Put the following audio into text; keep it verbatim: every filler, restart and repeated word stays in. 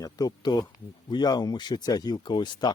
Тобто уявимо, що ця гілка ось так.